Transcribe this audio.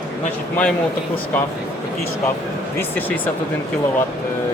Значить, маємо такий шкаф, 261 кВт.